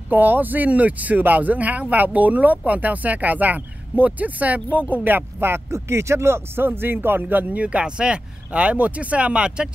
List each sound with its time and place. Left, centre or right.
0.1 s speech: right